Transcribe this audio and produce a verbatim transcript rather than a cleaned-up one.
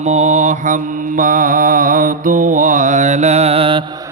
মুহাম্মাদ ওয়া আলা।